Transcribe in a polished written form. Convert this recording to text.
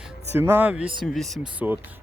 Ціна 8800.